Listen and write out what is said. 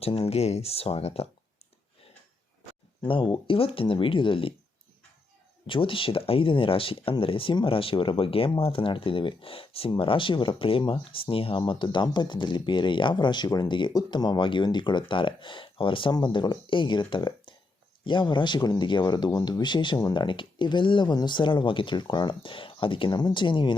ಚಾನಲ್ಗೆ ಸ್ವಾಗತ. ನಾವು ಇವತ್ತಿನ ವಿಡಿಯೋದಲ್ಲಿ ಜ್ಯೋತಿಷ್ಯದ ಐದನೇ ರಾಶಿ ಅಂದರೆ ಸಿಂಹರಾಶಿಯವರ ಬಗ್ಗೆ ಮಾತನಾಡ್ತಿದ್ದೇವೆ. ಸಿಂಹರಾಶಿಯವರ ಪ್ರೇಮ, ಸ್ನೇಹ ಮತ್ತು ದಾಂಪತ್ಯದಲ್ಲಿ ಬೇರೆ ಯಾವ ರಾಶಿಗಳೊಂದಿಗೆ ಉತ್ತಮವಾಗಿ ಹೊಂದಿಕೊಳ್ಳುತ್ತಾರೆ, ಅವರ ಸಂಬಂಧಗಳು ಹೇಗಿರುತ್ತವೆ, ಯಾವ ರಾಶಿಗಳೊಂದಿಗೆ ಅವರದ್ದು ಒಂದು ವಿಶೇಷ ಹೊಂದಾಣಿಕೆ, ಇವೆಲ್ಲವನ್ನು ಸರಳವಾಗಿ ತಿಳ್ಕೊಳ್ಳೋಣ. ಅದಕ್ಕಿಂತ ಮುಂಚೆ ನೀವು.